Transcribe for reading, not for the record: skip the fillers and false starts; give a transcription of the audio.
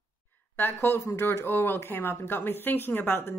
That quote from George Orwell came up and got me thinking about the